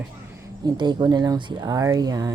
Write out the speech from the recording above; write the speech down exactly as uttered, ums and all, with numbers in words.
Hintay ko na lang si Aryan.